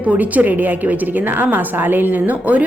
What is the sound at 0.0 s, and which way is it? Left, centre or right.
A woman's voice, right.